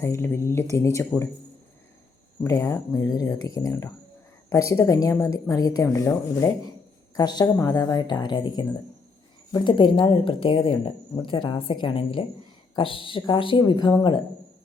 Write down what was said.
സൈഡിൽ വലിയ തേനീച്ചക്കൂട്. ഇവിടെയാ മെഴുകുതിരി കത്തിക്കുന്നത് കണ്ടോ. പരിശുദ്ധ കന്യാമറിയത്തെ ഉണ്ടല്ലോ ഇവിടെ കർഷക മാതാവായിട്ട് ആരാധിക്കുന്നത്. ഇവിടുത്തെ പെരുന്നാളിനൊരു പ്രത്യേകതയുണ്ട്. ഇവിടുത്തെ റാസയ്ക്കാണെങ്കിൽ കാർഷിക വിഭവങ്ങൾ.